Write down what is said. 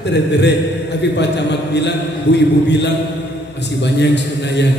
Tere-tere. Tapi Pak Camat bilang, ibu-ibu bilang, masih banyak yang Sunayang.